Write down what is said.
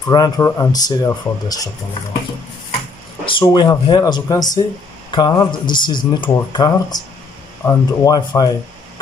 Printer and serial for desktop. So we have here, as you can see, card. This is network card and Wi-Fi.